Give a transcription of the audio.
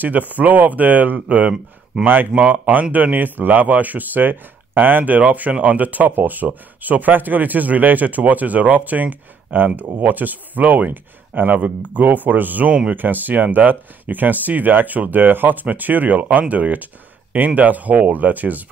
See the flow of the magma underneath, lava I should say, and the eruption on the top also. So practically it is related to what is erupting and what is flowing. And I will go for a zoom, you can see on that, you can see the hot material under it in that hole that is.